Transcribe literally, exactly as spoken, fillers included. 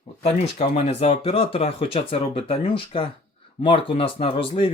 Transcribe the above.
Танюшка у мене за оператора, хоча це робить Танюшка. Марк у нас на розливі.